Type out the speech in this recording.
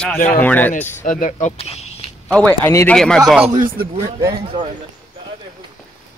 Hornets. Oh. Oh wait, I need to get my ball. How loose the bearings are in this.